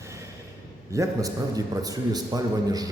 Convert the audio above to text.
Як насправді працює спалювання?